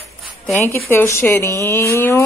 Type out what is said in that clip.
Tem que ter o cheirinho.